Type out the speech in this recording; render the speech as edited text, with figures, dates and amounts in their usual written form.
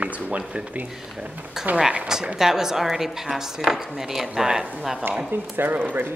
To 150? Correct. Okay. That was already passed through the committee at that level. I think Sarah already.